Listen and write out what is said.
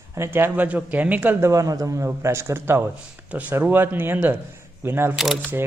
અને ત્યારબાદ જો કેમિકલ દવાનો તમે વપરાશ કરતા હોય તો શરૂઆતની અંદર ક્વિનાલફોસ છે.